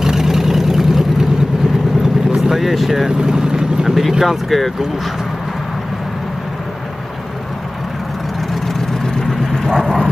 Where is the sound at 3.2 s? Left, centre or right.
Centre.